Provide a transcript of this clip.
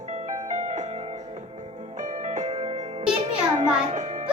20 yanvar.